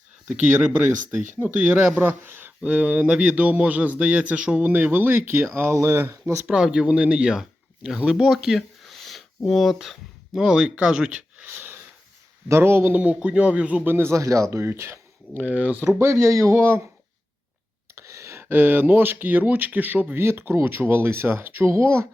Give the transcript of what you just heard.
Такий ребристий. Ну, ті ребра на відео може здається, що вони великі, але насправді вони не є глибокі. От. Ну, але, як кажуть, дарованому коньові в зуби не заглядують. Зробив я його ножки і ручки, щоб відкручувалися. Чого?